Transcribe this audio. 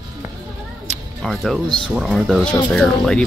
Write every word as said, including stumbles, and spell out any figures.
Are those, what are those right there?